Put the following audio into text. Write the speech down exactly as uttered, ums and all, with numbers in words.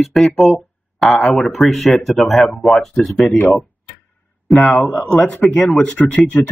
People, uh, I would appreciate to have them watch this video. Now, let's begin with strategic.